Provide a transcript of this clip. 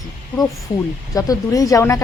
পুরো ফুল, যত দূরেই যাও না।